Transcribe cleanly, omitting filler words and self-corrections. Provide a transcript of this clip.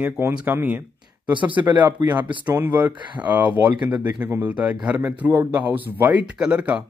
Cons कम ही है। तो सबसे पहले आपको यहाँ पे stone work wall के अंदर देखने को मिलता है। घर में throughout the house white colour का।